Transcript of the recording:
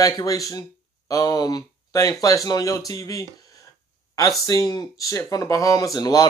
Evacuation thing flashing on your TV. I've seen shit from the Bahamas, and a lot of